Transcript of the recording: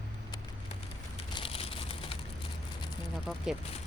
นี่เราก็เก็บ